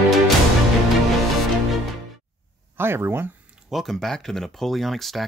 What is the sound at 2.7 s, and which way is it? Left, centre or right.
Speech, right.